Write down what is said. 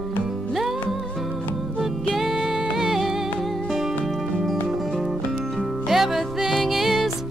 Love again. Everything is.